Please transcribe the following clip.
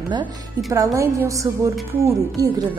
E para além de um sabor puro e agradável,